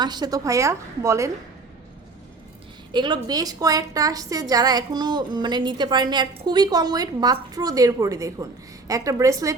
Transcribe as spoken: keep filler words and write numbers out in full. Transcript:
আসছে তো ভাইয়া বলেন। এগুলো বেশ কয়েকটা আসছে, যারা এখনও মানে নিতে পারেনি। আর খুবই কম ওয়েট, মাত্র দেড় ভরি। দেখুন একটা ব্রেসলেট।